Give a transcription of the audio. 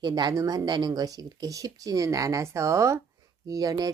나눔한다는 것이 그렇게 쉽지는 않아서 1년에